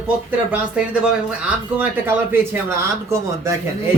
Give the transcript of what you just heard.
প্রত্যেকটা ব্রাঞ্চ থেকে নিতে পারবেন এবং আনকমন একটা কালার পেয়েছি আমরা, আনকমন। দেখেন এই।